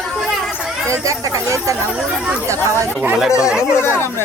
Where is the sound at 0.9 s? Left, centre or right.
Right.